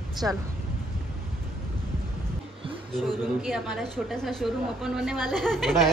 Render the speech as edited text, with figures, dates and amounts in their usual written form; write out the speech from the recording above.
चलो शोरूम की, हमारा छोटा सा शोरूम ओपन होने वाला है।